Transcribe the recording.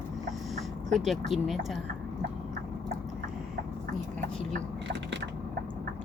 คืออยากกินไหมจ้ะ นี่ผ้าขี้ริ้ว